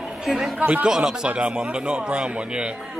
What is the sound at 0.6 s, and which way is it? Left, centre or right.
Speech, right.